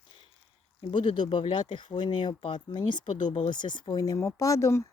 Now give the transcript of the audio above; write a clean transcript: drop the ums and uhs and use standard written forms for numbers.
І буду додавати хвойний опад. Мені сподобалося з хвойним опадом.